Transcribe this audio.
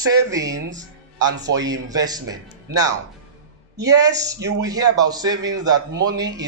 Savings and for investment. Now, yes, you will hear about savings, that money